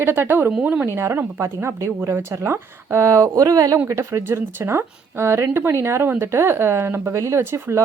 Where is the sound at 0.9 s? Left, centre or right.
Right.